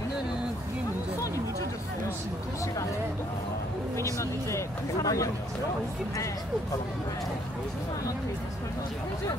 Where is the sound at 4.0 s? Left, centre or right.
Left.